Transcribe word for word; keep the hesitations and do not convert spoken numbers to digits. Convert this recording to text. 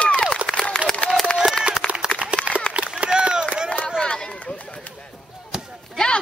Two down, runner first. Go.